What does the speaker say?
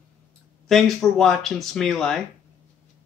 Thanks for watching Smee Life.